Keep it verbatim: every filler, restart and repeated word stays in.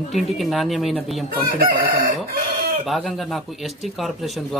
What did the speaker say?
ఇంటింటికి నాణ్యమైన బియ్యం పంపిణీ పథకంలో భాగంగా నాకు ఎస్టీ కార్పొరేషన్ ద్వారా.